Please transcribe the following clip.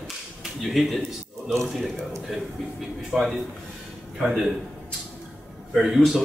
You hit it, it's no feeling. Okay, we find it kind of very useful.